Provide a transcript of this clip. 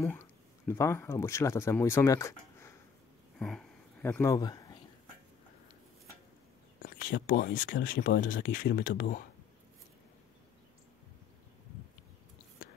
2 albo 3 lata temu i są jak nowe. Jakieś japońskie, ale już nie pamiętam, z jakiej firmy to było.